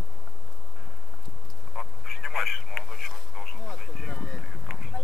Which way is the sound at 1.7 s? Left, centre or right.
Centre.